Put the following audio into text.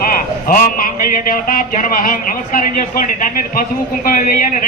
ఓం మాంగళ్య దేవతాభ్యో నమః. నమస్కారం చేసుకోండి. దాని మీద పసుపు కుంకుమ వేయాలి.